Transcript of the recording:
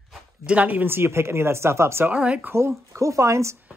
Did not even see you pick any of that stuff up. So, all right, cool, cool finds.